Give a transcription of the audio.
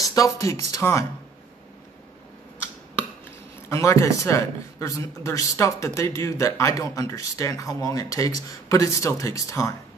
Stuff takes time. And like I said, there's stuff that they do that I don't understand how long it takes, but it still takes time.